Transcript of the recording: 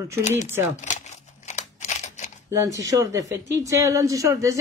Cruciuliță, lănțișor de fetițe, lănțișor de